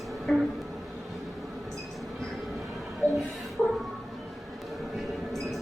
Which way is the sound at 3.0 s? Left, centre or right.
Right.